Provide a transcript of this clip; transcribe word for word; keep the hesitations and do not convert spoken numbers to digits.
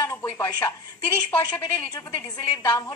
নিরানব্বই পয়সা। তিরিশ পয়সা বেড়ে লিটার প্রতি ডিজেলের দাম হল।